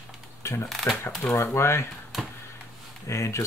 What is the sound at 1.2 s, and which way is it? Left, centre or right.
Speech, left.